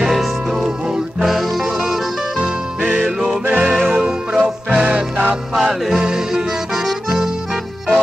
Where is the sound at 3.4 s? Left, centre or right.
Right.